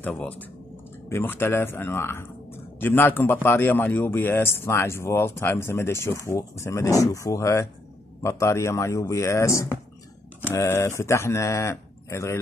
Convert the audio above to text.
فولت بمختلف أنواعها. جبنا لكم بطارية مال UPS 12 فولت، هاي مثل ما تشوفوها بطارية مال UPS. فتحنا.